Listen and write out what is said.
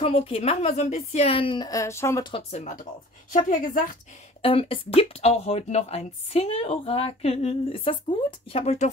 Komm, okay, machen wir so ein bisschen, schauen wir trotzdem mal drauf. Ich habe ja gesagt, es gibt auch heute noch ein Single-Orakel. Ist das gut? Ich habe euch doch